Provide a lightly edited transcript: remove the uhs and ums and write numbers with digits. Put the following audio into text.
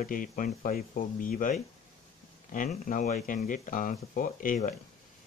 38.54 BY, and now I can get answer for AY.